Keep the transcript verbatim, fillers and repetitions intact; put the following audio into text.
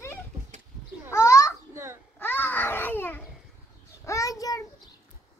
نه.